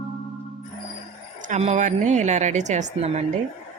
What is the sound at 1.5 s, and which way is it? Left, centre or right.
A woman's voice, centre.